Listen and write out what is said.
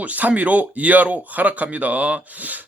3위로 이하로 하락합니다.